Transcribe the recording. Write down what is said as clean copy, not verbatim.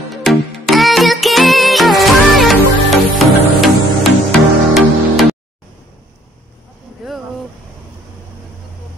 Hello.